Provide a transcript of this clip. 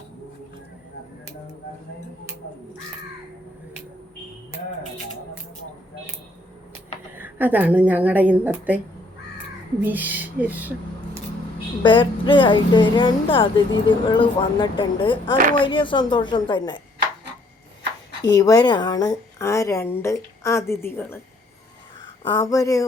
അതാണ് ഞങ്ങളുടെ ഇന്നത്തെ വിശേഷം. ബർത്ത്ഡേ ആയിട്ട് രണ്ട് അതിഥികൾ വന്നിട്ടുണ്ട്. അത് വലിയ സന്തോഷം തന്നെ. ഇവരാണ് ആ രണ്ട് അതിഥികൾ. അവർ.